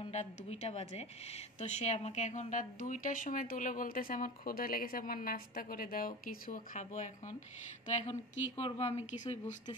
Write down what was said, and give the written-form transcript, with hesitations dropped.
রাত 2টা বাজে। তো সে আমাকে এখন রাত 2টার সময় তুলে বলতেছে আমার ক্ষুধা লেগেছে, আমার নাস্তা করে দাও, কিছু খাবো এখন। তো এখন কি করব আমি কিছুই বুঝতেছি।